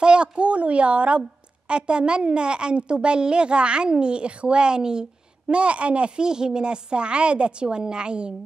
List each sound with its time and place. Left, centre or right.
0.0 s a woman's voice: right
1.7 s a woman's voice: right
5.5 s a woman's voice: right
6.1 s a woman's voice: right